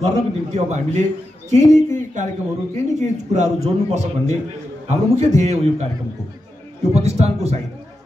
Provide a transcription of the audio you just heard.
गर्नको निम्ति अब हामीले केही न केही कार्यक्रमहरू, केही न केही कुराहरू जोड्नुपर्छ भन्ने हाम्रो मुख्य ध्येय हो यो कार्यक्रमको, यो प्रतिष्ठानको सायद।